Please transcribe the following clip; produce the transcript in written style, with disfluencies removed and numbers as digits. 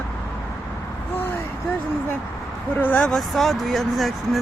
Ой, даже не знаю. Королева саду, я не знаю, як її.